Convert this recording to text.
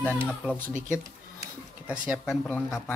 Dan ngevlog sedikit. Kita siapkan perlengkapan.